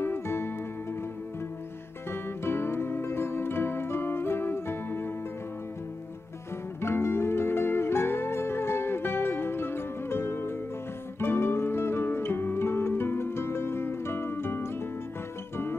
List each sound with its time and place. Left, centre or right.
0.0 s music: left
2.0 s music: left
6.8 s music: left